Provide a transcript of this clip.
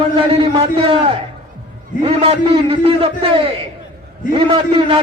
झालेली माती आहे. ही माती नीती जपते, ही माती.